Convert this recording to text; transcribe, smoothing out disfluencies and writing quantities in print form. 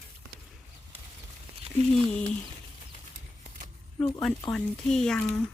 นี่ ลูกอ่อนๆที่ยัง